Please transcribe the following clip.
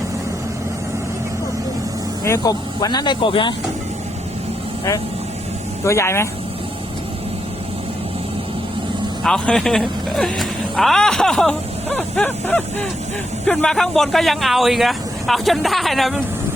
มีกบวันนั้นได้กบยัง เอ๊ะ ตัวใหญ่ไหม เอา เอา ขึ้นมาข้างบนก็ยังเอาอีกนะเอาจนได้นะ